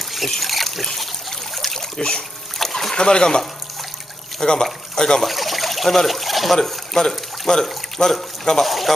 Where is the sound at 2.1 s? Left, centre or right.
Centre.